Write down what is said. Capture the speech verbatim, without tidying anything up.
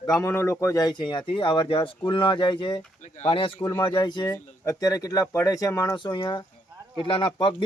ગામોનો લોકો જાય છે અહીંયાથી અવર જવર, સ્કૂલના જાય છે, પાણિયા સ્કૂલમાં જાય છે. અત્યારે કેટલા પડે છે માણસો અહીંયા, કેટલાના પગ.